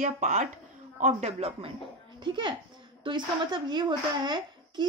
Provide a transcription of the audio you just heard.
Part of development. ठीक है, तो इसका मतलब ये होता है कि